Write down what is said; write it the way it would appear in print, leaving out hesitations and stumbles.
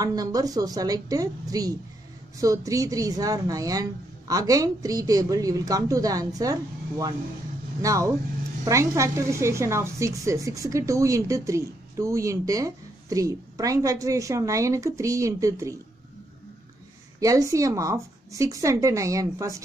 Number, so select 3. So 3 3s are 9. Again 3 table, you will come to the answer 1. Now prime factorization of 6, 6 க்கு 2 into 3, 2 into 3. Prime factorization of 9 க்கு 3 into 3. LCM of 6 and 9. First.